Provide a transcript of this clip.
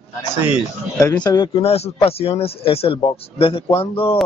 Sí, es bien sabido que una de sus pasiones es el box. ¿Desde cuándo?